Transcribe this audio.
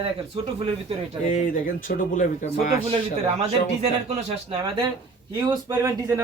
দেখেন ছোট ফুলের ভিতরে এটা। এই দেখেন ছোট ফুলের ভিতরে, ছোট ফুলের ভিতরে আমাদের ডিজাইনের কোনো শেষ নাই, আমাদের হিউজ পরিমাণ ডিজাইন।